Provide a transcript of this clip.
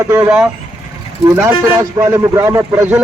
దేవా, ఈ నార్త్ రాజుపాలెము గ్రామ ప్రజల.